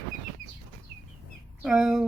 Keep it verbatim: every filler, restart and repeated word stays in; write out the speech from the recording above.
아유.